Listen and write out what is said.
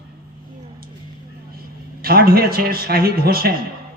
Third হয়েছে শাহিদ হোসেন।